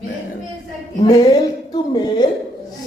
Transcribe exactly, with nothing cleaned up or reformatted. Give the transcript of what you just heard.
മേൽക്കുമേൽ ശക്തി. മേൽക്കുമേൽ.